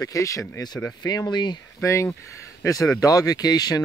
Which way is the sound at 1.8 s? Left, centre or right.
Left.